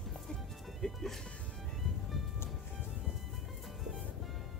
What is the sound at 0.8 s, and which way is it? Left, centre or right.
Speech, centre.